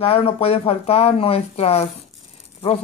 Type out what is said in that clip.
Claro, no pueden faltar nuestras rosas.